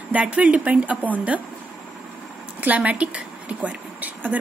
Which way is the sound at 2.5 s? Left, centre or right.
Right.